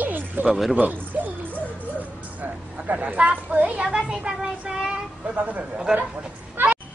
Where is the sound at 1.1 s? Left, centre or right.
Right.